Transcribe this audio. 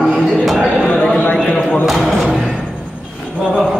Like करो, follow करो।